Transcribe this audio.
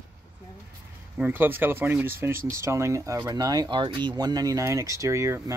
We're in Clovis, California. We just finished installing a Rinnai RE199 exterior